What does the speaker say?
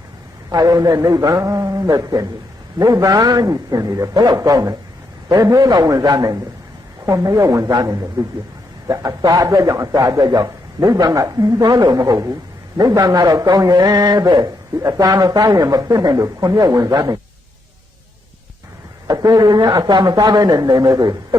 အာယုန်နဲ့နိဗ္ဗာန်ပဲဖြစ်နေနိဗ္ဗာန်ကြီးဖြစ်နေတယ်ဘယ်တော့ကောင်းလဲဘယ်နေ့တော့ဝင်စားနိုင်လဲခုနှစ်ရက်ဝင်စားနိုင်တယ်လူပြည်ဒါအစာအတွက်ကြောင့်အစာအတွက်ကြောင့်နိဗ္ဗာန်ကဤသွားလို့မဟုတ်ဘူးနိဗ္ဗာန်ကတော့ကောင်းရဲ့ပဲဒီအစာမစားရင်မဖြစ်နိုင်လို့ခုနှစ်ရက်ဝင်စားနိုင်အကယ်၍များအစာမစားဘဲနဲ့နေမယ်ဆိုရင်။